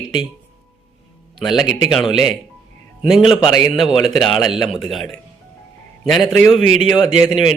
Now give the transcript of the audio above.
കിട്ടി, നല്ല കിട്ടിക്കാണൂല്ലേ? നിങ്ങൾ പറയുന്ന പോലത്തെ ഒരാളല്ല മുതുകാട്. ഞാൻ എത്രയോ വീഡിയോ അദ്ദേഹത്തിന് വേണ്ടി.